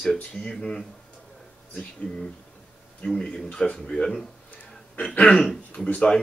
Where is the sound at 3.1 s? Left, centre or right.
Centre.